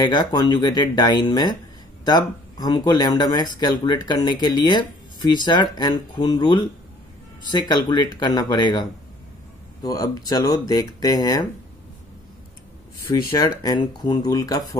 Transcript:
Conjugated dine में, तब हमको lambda max calculate करने के लिए फिशर एंड खून रूल से कैलकुलेट करना पड़ेगा। तो अब चलो देखते हैं फिशर एंड खून रूल का।